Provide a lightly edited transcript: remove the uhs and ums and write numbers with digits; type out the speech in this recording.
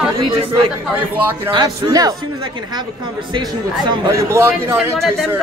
We just like, are you blocking our entry? Absolutely. No. As soon as I can have a conversation with somebody. Are you blocking our entry, sir?